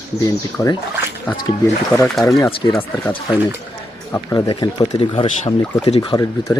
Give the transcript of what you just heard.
BNP করে। আজকে BNP করার কারণে আজকে এই রাস্তার কাজ হয়নি। আপনারা দেখেন প্রতিটি ঘরের সামনে, প্রতিটি ঘরের ভিতরে।